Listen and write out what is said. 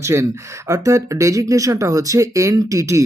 অর্থাৎ ডেজিগনেশনটা হচ্ছে এনটিটি।